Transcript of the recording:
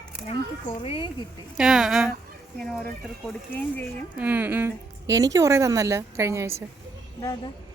ഞങ്ങൾക്ക് കുറേ കിട്ടി. ആ ആ ഇങ്ങനെ ഓരോരുത്തർ കൊടുക്കുകയും ചെയ്യും. എനിക്ക് കുറേ തന്നല്ല കഴിഞ്ഞ ആഴ്ച. ഇതാ.